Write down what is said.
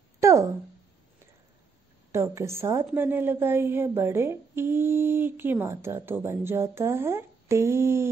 ट। ट के साथ मैंने लगाई है बड़े ई की मात्रा, तो बन जाता है टे।